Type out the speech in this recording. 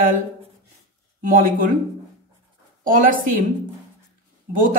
Molecule, all are same, both.